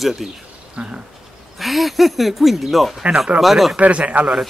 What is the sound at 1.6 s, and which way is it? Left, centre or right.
A man's voice, centre.